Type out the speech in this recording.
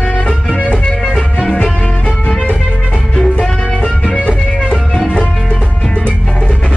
(no speech)